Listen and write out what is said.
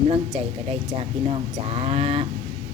ำลังใจก็ได้จ้าพี่น้องจ้า